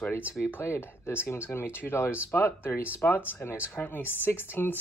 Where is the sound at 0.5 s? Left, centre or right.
Left.